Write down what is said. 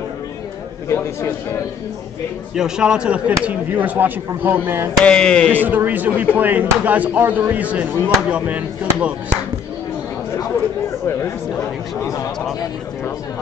We can at least hear the game. Yo, shout out to the 15 viewers watching from home, man. Hey. This is the reason we play. You guys are the reason. We love y'all, man. Good looks. Wait, where is it? I think she's on top right there.